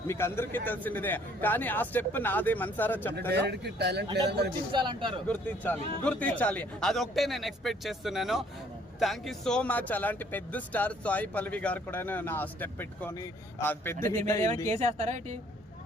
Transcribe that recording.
మీకు అందరికీ తెలిసిందే. కానీ ఆ స్టెప్ నాదే, మనసారా చెప్తాను. టాలెంట్. గుర్తించాలంటారు. గుర్తించాలి, గుర్తించాలి. అదొకటే నేను ఎక్స్పెక్ట్ చేస్తున్నాను. Thank you so much. అలాంటి పెద్ద స్టార్ సాయి పల్లవి గారు కూడా నా స్టెప్ పెట్టుకొని ఆ పెద్ద hit అంటే దీని మీద ఏమైనా అయింది. కేసు వేస్తారా ఏంటి?